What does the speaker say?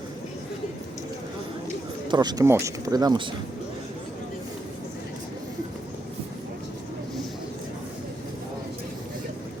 Трошки мовчки пройдемося.